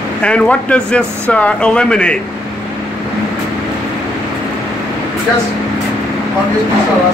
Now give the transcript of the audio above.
And what does this eliminate? Just on this piece of